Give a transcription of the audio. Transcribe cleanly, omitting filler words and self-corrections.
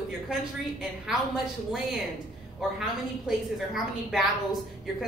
Your country and how much land or how many places or how many battles your country.